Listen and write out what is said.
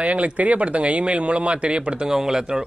எங்களுக்கு தெரியப்படுத்துங்க, இமெயில் மூலமாக தெரியப்படுத்துங்க.